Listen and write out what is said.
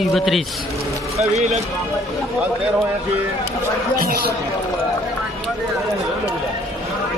32. 1380.